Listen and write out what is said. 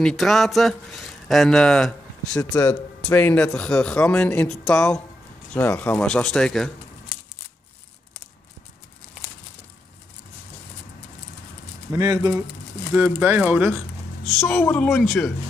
Nitraten. En er zit 32 gram in totaal. Dus nou ja, gaan we maar eens afsteken. Meneer de bijhouder. Zo, wat een lontje.